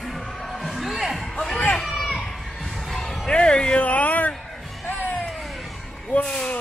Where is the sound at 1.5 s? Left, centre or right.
Left.